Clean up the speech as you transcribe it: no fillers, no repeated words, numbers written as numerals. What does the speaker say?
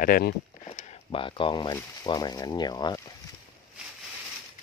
Đến bà con mình qua màn ảnh nhỏ.